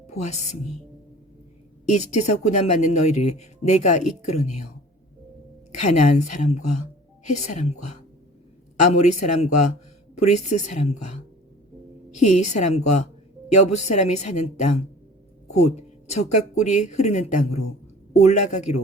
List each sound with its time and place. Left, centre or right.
0.1 s speech: left
1.9 s a woman's voice: left
5.8 s a woman's voice: left
12.2 s speech: left